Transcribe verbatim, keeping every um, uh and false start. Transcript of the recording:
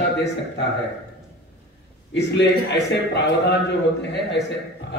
दे सकता है। इसलिए ऐसे प्रावधान जो होते हैं, ऐसे।